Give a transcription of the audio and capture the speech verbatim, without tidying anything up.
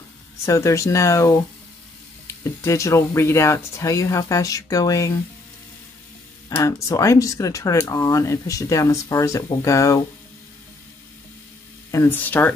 So there's no digital readout to tell you how fast you're going. Um, so I'm just gonna turn it on and push it down as far as it will go and start.